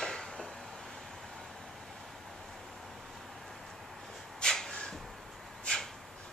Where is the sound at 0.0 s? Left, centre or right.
Centre.